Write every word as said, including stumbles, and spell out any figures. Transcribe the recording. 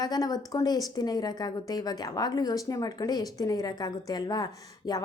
ಇವಾಗ ನಾವು ಹೊತ್ಕೊಂಡೆ ಎಷ್ಟು ದಿನ ಇರೋಕ್ಕಾಗುತ್ತೆ? ಇವಾಗ ಯಾವಾಗಲೂ ಯೋಚನೆ ಮಾಡ್ಕೊಂಡೆ ಎಷ್ಟು ದಿನ ಇರೋಕ್ಕಾಗುತ್ತೆ ಅಲ್ವಾ? ಯಾವ.